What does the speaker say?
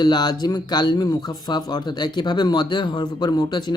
লাজিম কালমি মুখাফফাফ, অর্থাৎ একইভাবে মদের হরফ উপর মোটা চিহ্ন।